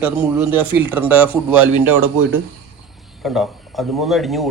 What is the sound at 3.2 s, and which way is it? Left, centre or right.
A man's voice, centre.